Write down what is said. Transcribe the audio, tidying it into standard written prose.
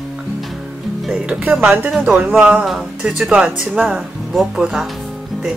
네, 이렇게 만드는데 얼마 들지도 않지만 무엇보다